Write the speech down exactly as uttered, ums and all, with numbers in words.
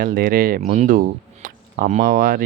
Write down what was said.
బయలుదేరే ముందు అమ్మవారి.